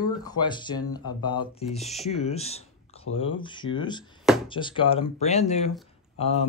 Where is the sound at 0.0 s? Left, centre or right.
Centre.